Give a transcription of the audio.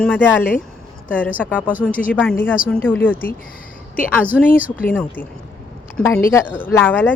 मध्ये आले तर सकाळपासूनची जी भांडी घासून ठेवली होती ती अजूनही सुकली नव्हती. भांडी लावायला.